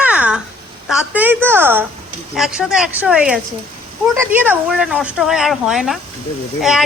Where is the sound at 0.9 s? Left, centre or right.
Centre.